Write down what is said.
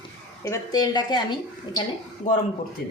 এবার তেলটাকে আমি এখানে গরম করতে দেব।